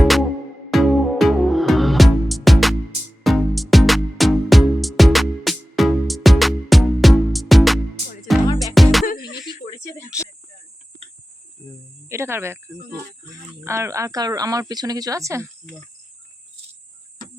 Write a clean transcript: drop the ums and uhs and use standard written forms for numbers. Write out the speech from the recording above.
এটা কার ব্যাগ? আর আর কার? আমার পিছনে কিছু আছে?